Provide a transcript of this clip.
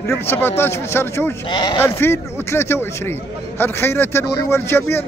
اليوم 17 في شهر 2 2023. هاد الخيرات تنوريوها للجميع.